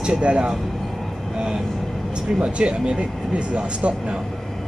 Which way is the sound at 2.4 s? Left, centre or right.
Right.